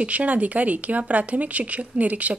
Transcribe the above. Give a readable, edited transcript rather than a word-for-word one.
शिक्षणाधिकारी किंवा प्राथमिक शिक्षक निरीक्षक.